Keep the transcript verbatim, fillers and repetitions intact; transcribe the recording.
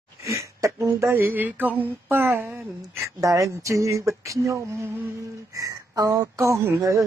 ទឹកដីកងប៉ែនដែនជីវិតខ្ញុំអកង។